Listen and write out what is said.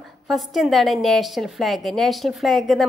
First എന്താണ്? National flag. National flag.